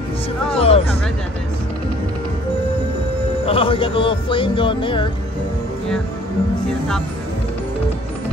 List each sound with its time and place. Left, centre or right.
0.6 s music: left
3.4 s speech: centre